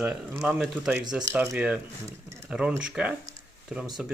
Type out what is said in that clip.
Mamy tutaj w zestawie rączkę, którą sobie